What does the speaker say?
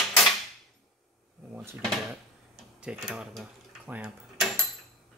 And once you do that, take it out of the clamp.